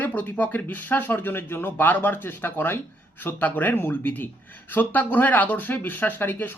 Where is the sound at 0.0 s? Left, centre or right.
Left.